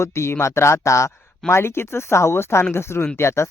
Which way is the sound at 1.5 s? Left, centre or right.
Left.